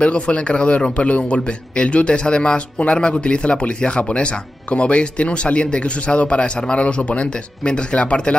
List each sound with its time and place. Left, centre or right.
0.0 s a man's voice: left